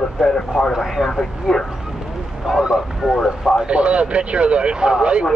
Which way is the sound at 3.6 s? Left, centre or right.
Right.